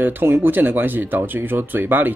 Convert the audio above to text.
透明部件的关系，导致于说嘴巴里。